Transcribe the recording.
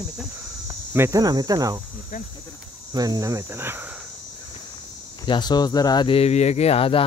මෙතන ඔව්. මෙන්න මෙතන. යසෝදරා දේවියගේ.